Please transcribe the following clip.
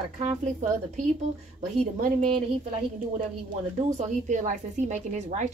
Of conflict for other people, but he the money man and he feel like he can do whatever he want to do. So he feel like since he making his right.